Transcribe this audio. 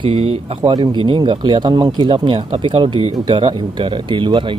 Di akuarium gini nggak kelihatan mengkilapnya, tapi kalau di udara, ya udara di luar kayak